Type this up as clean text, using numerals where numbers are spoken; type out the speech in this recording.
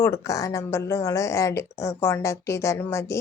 കൊടുക്കാം. ആ നമ്പറിൽ നിങ്ങൾ കോണ്ടാക്ട് ചെയ്താലും മതി.